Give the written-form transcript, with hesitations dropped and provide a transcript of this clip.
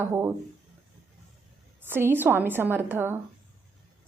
आहोत. श्री स्वामी समर्थ.